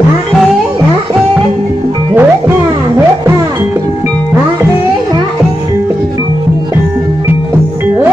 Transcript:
A E A E H A H A A E A E.